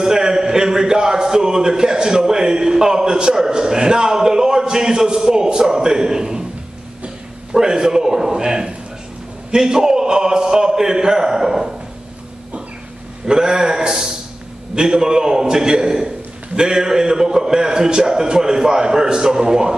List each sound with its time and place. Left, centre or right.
0.0 s speech: right
7.5 s a man's voice: right
13.3 s speech: right